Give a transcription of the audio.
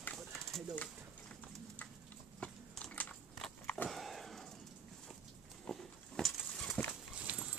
But I don't.